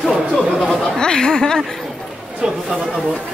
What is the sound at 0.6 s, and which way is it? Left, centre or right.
Speech, centre.